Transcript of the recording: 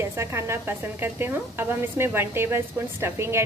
जैसा खाना पसंद करते हो। अब हम इसमें 1 table spoon stuffing add.